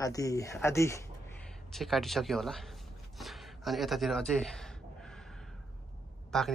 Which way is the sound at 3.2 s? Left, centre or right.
Centre.